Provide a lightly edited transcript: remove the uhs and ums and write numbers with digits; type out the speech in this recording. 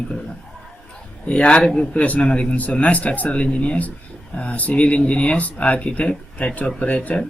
கொள்ளலாம். யாருக்கு பிரயோசனம் இருக்குன்னு சொன்னால் structural engineers, civil engineers, architect, CAD operator.